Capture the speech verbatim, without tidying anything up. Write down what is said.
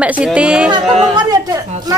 Mbak Siti. Matur nuwun ya, Dek.